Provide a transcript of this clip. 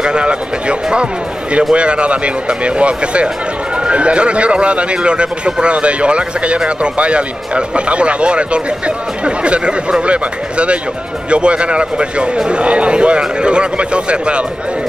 Ganar la convención. Vamos. Y le voy a ganar a Danilo también, o aunque sea. Yo no quiero hablar de Danilo y Leonel porque es un problema de ellos. Ojalá que se cayeran a trompar y a patar voladora y todo. Ese no es mi problema, ese es de ellos. Yo voy a ganar la convención. Voy a ganar. Es una convención cerrada.